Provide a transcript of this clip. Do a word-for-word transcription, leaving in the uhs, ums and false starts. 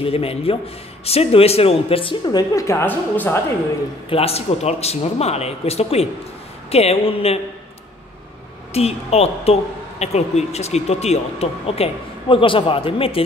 Vede meglio. Se dovesse rompersi, allora in quel caso usate il classico Torx normale, questo qui, che è un T otto, eccolo qui, c'è scritto T otto, ok? Voi cosa fate? Mettete